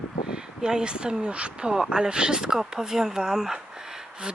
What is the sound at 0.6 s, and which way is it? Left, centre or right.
Speech, centre.